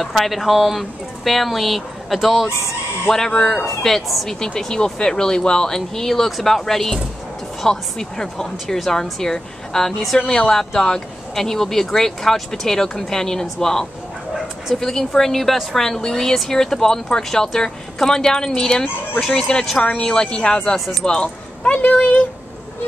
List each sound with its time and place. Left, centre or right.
0.0 s speech: centre
3.1 s speech: centre
20.7 s speech: centre
21.0 s speech: left
21.9 s speech: left